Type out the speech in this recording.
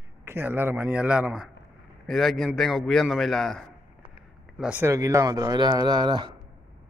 Qué alarma ni alarma. Mirá quién tengo cuidándome la 0 kilómetros. Mirá, mirá, mirá.